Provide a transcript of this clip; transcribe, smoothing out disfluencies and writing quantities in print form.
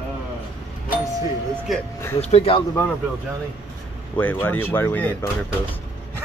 Let me see. Let's pick out the boner pill, Johnny. Wait, why do we need boner pills?